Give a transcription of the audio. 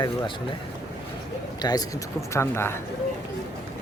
আসলে টাইলস কিন্তু খুব ঠান্ডা।